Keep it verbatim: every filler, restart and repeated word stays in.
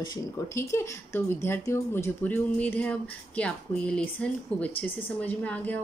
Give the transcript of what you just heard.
Machine को, ठीक है। तो विद्यार्थियों, मुझे पूरी उम्मीद है अब कि आपको ये लेसन खूब अच्छे से समझ में आ गया।